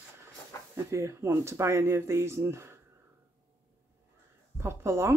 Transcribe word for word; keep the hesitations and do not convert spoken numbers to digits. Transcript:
If you want to buy any of these and pop along.